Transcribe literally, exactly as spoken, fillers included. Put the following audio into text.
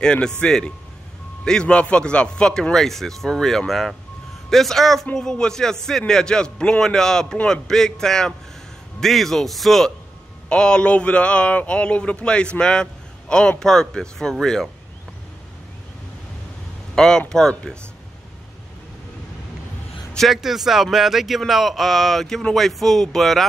In the city. These motherfuckers are fucking racist, for real, man. This earth mover was just sitting there just blowing the uh, blowing big time diesel soot all over the uh, all over the place, man. On purpose, for real. On purpose. Check this out, man. They giving out uh giving away food, but I